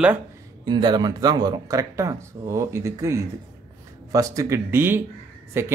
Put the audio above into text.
இந்த எலமெண்ட் தான் வரும், கரெக்டாக? ஸோ இதுக்கு இது ஃபஸ்ட்டுக்கு டி, செகண்ட்.